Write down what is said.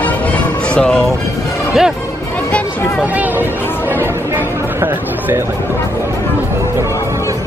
So, yeah. Adventure awaits. Say it like that.